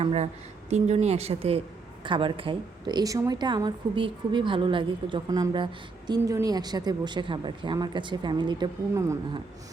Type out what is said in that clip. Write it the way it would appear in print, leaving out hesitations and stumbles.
আমরা তিনজনই একসাথে খাবার খাই। তো এই সময়টা আমার খুবই খুবই ভালো লাগে যখন আমরা তিনজনই একসাথে বসে খাবার খাই। আমার কাছে ফ্যামিলিটা পূর্ণ মনে হয়।